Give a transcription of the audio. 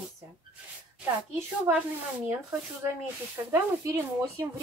Так, еще важный момент хочу заметить, когда мы переносим в